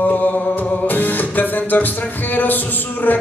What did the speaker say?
De acento extranjero susurra.